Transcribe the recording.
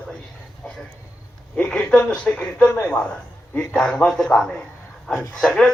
पाहिजे. हे कीर्तन नुसतं कीर्तन नाही महाराज, हे धर्माचं काम आहे. आणि सगळ्यात.